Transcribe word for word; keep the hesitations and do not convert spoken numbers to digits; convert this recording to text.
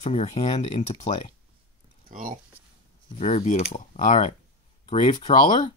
From your hand into play. Cool. Very beautiful. All right. Gravecrawler.